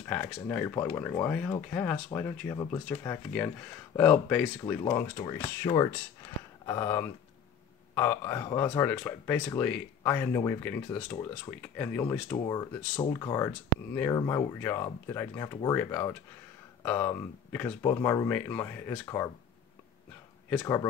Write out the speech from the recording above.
Packs. And now you're probably wondering, why, oh, Cass, why don't you have a blister pack again? Well, basically, long story short, well, it's hard to explain. Basically, I had no way of getting to the store this week, and the only store that sold cards near my job that I didn't have to worry about, because both my roommate and his car broke.